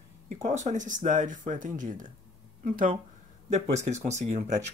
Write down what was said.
E qual a sua necessidade foi atendida. Então, depois que eles conseguiram praticar